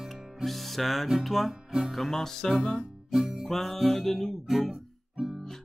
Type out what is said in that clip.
Salut toi, comment ça va? Quoi de nouveau?